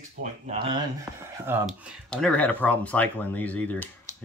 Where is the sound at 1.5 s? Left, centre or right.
Centre.